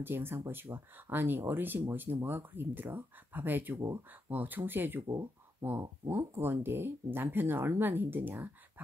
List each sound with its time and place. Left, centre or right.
0.0 s speech: right